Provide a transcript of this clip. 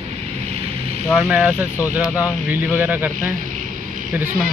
यार मैं ऐसे सोच रहा था व्हीली वगैरह करते हैं, फिर इसमें।